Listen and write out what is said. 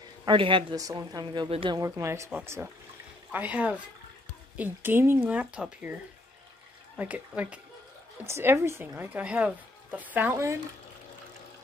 I already had this a long time ago, but it didn't work on my Xbox, so I have a gaming laptop here. Like, it's everything. Like, I have the fountain.